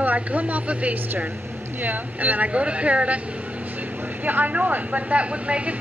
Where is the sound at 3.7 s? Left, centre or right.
Right.